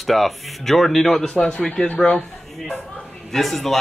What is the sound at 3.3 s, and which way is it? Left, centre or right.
Speech, centre.